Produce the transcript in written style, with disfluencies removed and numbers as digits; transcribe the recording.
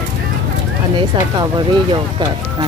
อันนี้สตรอเบอรี่โยเกิร์ตนะ